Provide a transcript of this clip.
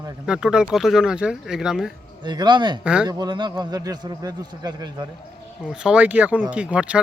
না, টোটাল কতজন আছে এই গ্রামে? এই গ্রামে? হ্যাঁ। এই যে বলে না, কমসে 150 রুপিয়া, 200 কাছাকাছি ধরে। ও, সবাই কি এখন কি ঘর ছাড়া?